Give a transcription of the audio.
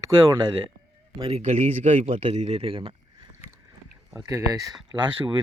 తక్కువే ఉండదు, మరి గలీజ్గా అయిపోతుంది ఇదైతే కన్నా. ఓకే గైస్, లాస్ట్కి.